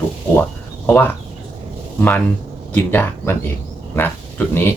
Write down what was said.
กลัว เพราะว่า มันกินยากนั่นเองนะจุดนี้